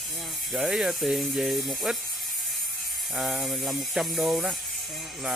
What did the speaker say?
Gửi tiền về một ít, mình làm 100 đô đó. Là.